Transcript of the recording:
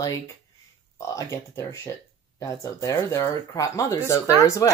Like, I get that there are shit dads out there. There are crap mothers out there as well.